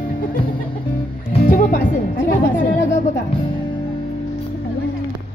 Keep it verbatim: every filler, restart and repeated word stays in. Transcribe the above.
Cuba paksa, cuba paksa. Akak, akak nak lagu apa, Kak?